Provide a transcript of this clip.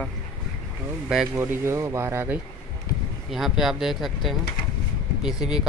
Back body जो है वो बाहर आ गई। यहाँ पे आप देख सकते हैं पीसीबी का।